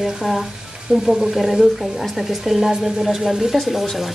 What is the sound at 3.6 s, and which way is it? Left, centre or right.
Speech, centre.